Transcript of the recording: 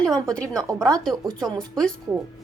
Далі вам потрібно обрати у цьому списку.